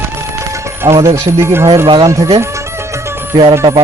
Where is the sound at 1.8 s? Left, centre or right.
Right.